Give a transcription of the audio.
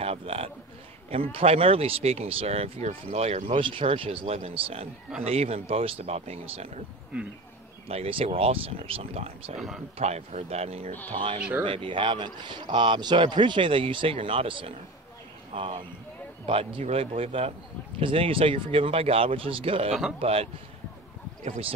Have that. And primarily speaking, sir, if you're familiar, most churches live in sin, and they even boast about being a sinner. Like they say we're all sinners sometimes. You probably have heard that in your time. Sure. Maybe you haven't. So I appreciate that you say you're not a sinner. But do you really believe that? Because then you say you're forgiven by God, which is good. But if we sin